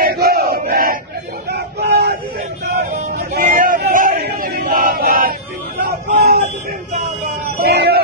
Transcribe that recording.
Go back.